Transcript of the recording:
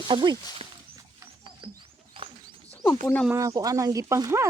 Agoy. Sa man po ng mga kuan ang gipangha.